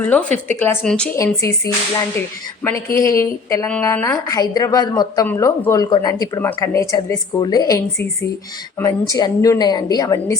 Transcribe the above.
Fifth class నుంచి NCC ఇలాంటివి మనకి తెలంగాణ హైదరాబాద్ మొత్తంలో గోల్కొండ అంటే ఇప్పుడు మా కన్నయ్య చదివే స్కూల్ ఎన్సీసీ మంచి అన్నీ ఉన్నాయండి. అవన్నీ.